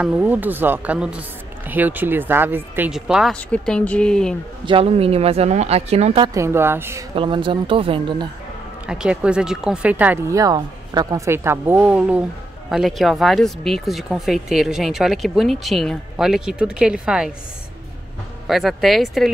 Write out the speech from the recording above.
Canudos, ó, canudos reutilizáveis, tem de plástico e tem de alumínio, mas eu não, aqui não tá tendo, eu acho. Pelo menos eu não tô vendo, né? Aqui é coisa de confeitaria, ó, pra confeitar bolo. Olha aqui, ó, vários bicos de confeiteiro, gente. Olha que bonitinho. Olha aqui tudo que ele faz. Faz até estrelinha.